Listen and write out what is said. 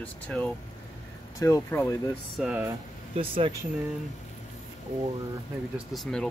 Just till probably this section in, or maybe just this middle